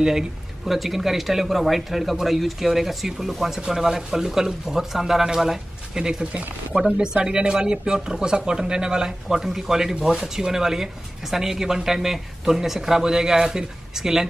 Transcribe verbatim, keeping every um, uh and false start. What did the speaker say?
जाएगी। पूरा चिकनकारी स्टाइल है, पूरा व्हाइट थ्रेड का पूरा यूज किया रहेगा। सी पल्लू कॉन्सेप्ट होने वाला है। पल्लू का लुक बहुत शानदार आने वाला है, ये देख सकते हैं। कॉटन बेस्ड साड़ी रहने वाली है, प्योर टर्कोसा कॉटन रहने वाला है। कॉटन की क्वालिटी बहुत अच्छी होने वाली है। ऐसा नहीं है कि वन टाइम में धोने से खराब हो जाएगा या फिर इसकी लेंथ।